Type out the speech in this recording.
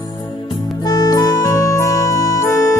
(no speech)